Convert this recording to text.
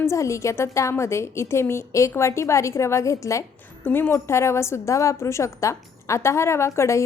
झाली की आता त्यामध्ये इथे मी 1 वाटी बारीक रवा घेतलाय, तुम्ही मोठा रवासुद्धा वापरू शकता. आता हा रवा कढई.